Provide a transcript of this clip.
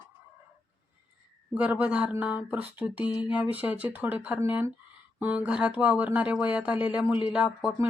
गर्भधारणा, प्रसूती या विषयाचे थोडेफार ज्ञान घरात वावरणाऱ्या वयात आलेल्या मुलीला आपोआप.